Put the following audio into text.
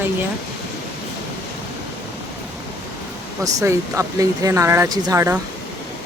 नाही आहे. मस्त आपले इथे नारळाची झाडं.